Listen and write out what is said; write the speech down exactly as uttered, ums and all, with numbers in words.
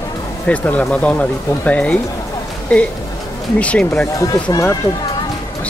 Festa della Madonna di Pompei, e mi sembra che tutto sommato.